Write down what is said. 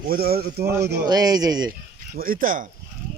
ওই তোমার ওই এই যে, এই যে। এটা।